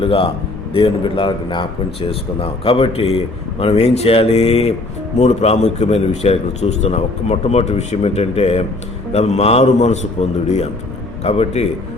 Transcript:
దేవుని బిడ్డలారా జ్ఞాపకం చేసుకుందాం. కాబట్టి మనం ఏం చేయాలి? మూడు ప్రాముఖ్యమైన విషయాలు ఇక్కడ చూస్తున్నాం. మొట్టమొదటి విషయం ఏంటంటే మారు మనసు పొందుడి అంటున్నాం. కాబట్టి